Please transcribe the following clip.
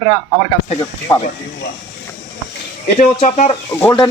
আপনারা আমার কাছ থেকে পাবেন। এটা হচ্ছে আপনার গোল্ডেন।